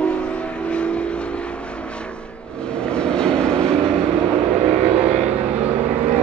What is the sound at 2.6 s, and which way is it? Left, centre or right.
Vehicle, left.